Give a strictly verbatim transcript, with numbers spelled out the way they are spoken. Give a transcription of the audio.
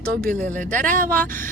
То білили дерева.